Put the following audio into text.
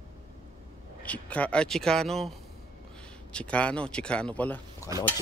Chicano. Chicano pala. Akala ko.